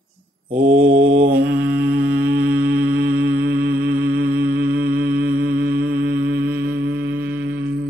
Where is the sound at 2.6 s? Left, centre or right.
Right.